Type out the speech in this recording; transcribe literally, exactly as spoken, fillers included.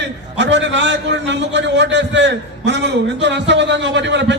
అటువంటి నాయకుడిని నమ్ముకొని ఓటేస్తే మనము ఎంతో నష్టపోతాం. కాబట్టి మన.